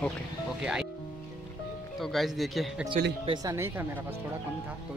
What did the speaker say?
Okay okay. तो guys देखिए, actually पैसा नहीं था मेरा पास, थोड़ा कम था, तो।